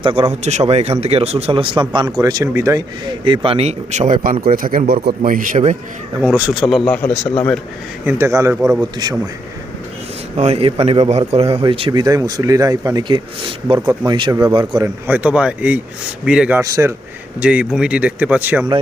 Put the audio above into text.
করা হচ্ছে। সবাই এখান থেকে রসুল সাল্লাল্লাহু আলাইহি ওয়াসাল্লাম পান করেছেন বিদায় এই পানি সবাই পান করে থাকেন বরকতময় হিসেবে। এবং রসুল সাল্লাল্লাহু আলাইহি সাল্লামের ইন্তেকালের পরবর্তী সময় এই পানি ব্যবহার করা হয়েছে বিদায় মুসল্লিরা এই পানিকে বরকতময় হিসেবে ব্যবহার করেন। হয়তোবা এই বীরে গার্সের যেই ভূমিটি দেখতে পাচ্ছি আমরা।